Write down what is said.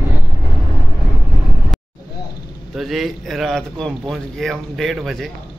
तो जी रात को हम पहुंच गए हम 1:30 बजे।